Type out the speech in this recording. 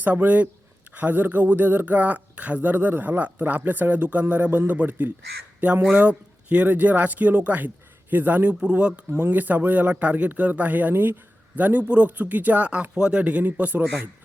साबळे हा जर का उद्या जर का खासदार जर झाला तर आपल्या सगळ्या दुकानदाऱ्या बंद पडतील. त्यामुळं हे जे राजकीय लोक आहेत हे जाणीवपूर्वक मंगेश साबळे याला टार्गेट करत आहे आणि जाणीवपूर्वक चुकीच्या अफवा त्या ठिकाणी पसरवत आहेत.